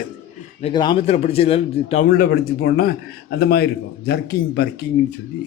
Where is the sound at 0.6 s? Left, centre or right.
Centre; by 4.7 s left.